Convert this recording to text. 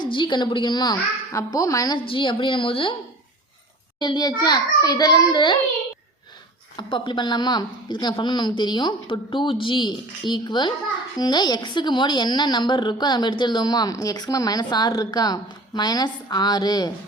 G கண்டுபிடிக்கணுமா? அப்போது minus G அப்படின்னும் போது எழுதியாச்சா? இப்போ இதிலேருந்து அப்போ அப்ளை பண்ணலாமா? இதுக்கான ஃபார்முலா நமக்கு தெரியும். இப்போ 2g equal, இங்கே எக்ஸுக்கு முன்னாடி என்ன நம்பர் இருக்கோ அதை நம்ம எடுத்து எழுதுவோமா? எக்ஸ்க்கு மைனஸ் 6 இருக்கா? மைனஸ் 6.